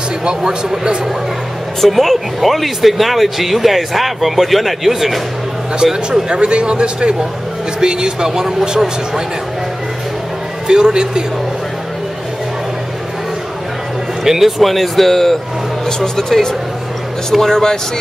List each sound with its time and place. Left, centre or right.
0.2 s a man's voice: right
1.9 s speech: centre
6.2 s speech: right
10.7 s speech: right
14.2 s a man's voice: centre
14.6 s speech: centre